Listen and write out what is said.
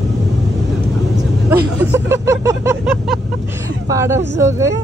Part of joke है।